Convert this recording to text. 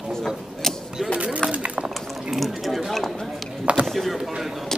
Give your opponent.